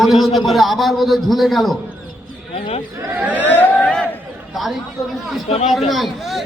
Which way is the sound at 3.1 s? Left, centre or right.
Right.